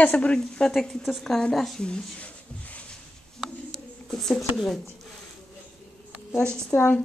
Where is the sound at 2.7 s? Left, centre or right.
Left.